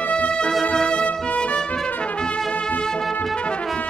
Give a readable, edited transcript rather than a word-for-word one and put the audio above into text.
(no speech)